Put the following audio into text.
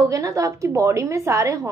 ना तो आपकी बॉडी में सारे।